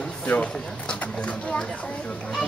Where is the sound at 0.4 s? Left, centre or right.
Left.